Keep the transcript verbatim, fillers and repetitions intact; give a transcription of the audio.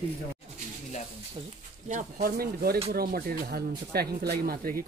मिलाएको हुन्छ। हजुर, यहाँ फर्मेन्ट गरेको र मटेरियल हाल्नुहुन्छ प्याकिङको लागि मात्रै कि?